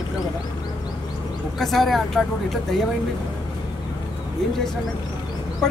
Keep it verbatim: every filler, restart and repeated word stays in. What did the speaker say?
చెప్పినావు కదా, ఒక్కసారి అట్లాంటి ఎట్లా దయ్యమైంది మీకు? ఏం చేసినా మేము?